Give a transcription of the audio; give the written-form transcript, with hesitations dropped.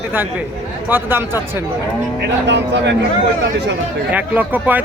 থাকবে। কত দাম চাচ্ছেন? এটার দাম চাবে 1,45,000 টাকা। 1 লক্ষ।